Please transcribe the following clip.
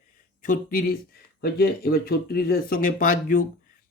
36 হয়েছে। এবার 36-এর সঙ্গে 5 যোগ।